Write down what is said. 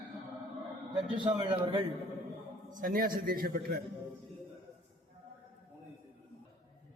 Judge சுவாமிகள் அவர்கள் சன்னியாச தீட்சை பெற்றார்.